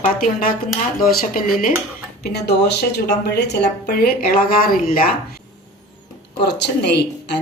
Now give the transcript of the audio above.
ചപ്പാത്തി ഉണ്ടാക്കുന്ന ദോശക്കല്ലിൽ പിന്നെ ദോശ ചുടുമ്പോൾ ചിലപ്പോൾ ഇളകാറില്ല. കുറച്ച് നെയ്യ്.